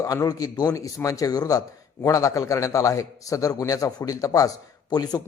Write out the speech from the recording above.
अनोळखी दोन इसमांच्या विरोधात गुन्हा दाखल करण्यात आला आहे. सदर गुन्ह्याचा पुढील तपास पोलीस उप.